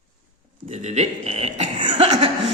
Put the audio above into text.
De.